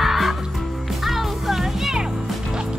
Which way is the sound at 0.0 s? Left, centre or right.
Centre.